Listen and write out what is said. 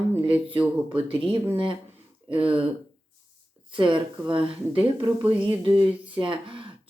Для цього потрібна церква, де проповідується.